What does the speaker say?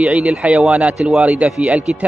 للحيوانات الواردة في الكتاب.